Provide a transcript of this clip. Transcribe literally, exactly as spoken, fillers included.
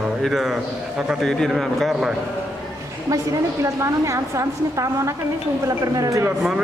Ida A K T I D me kar lai. Mas ini kilat mano ne antes antes ne tamo na kan ne pela primeira vez. Kilat mano.